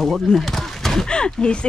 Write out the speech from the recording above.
Wag na.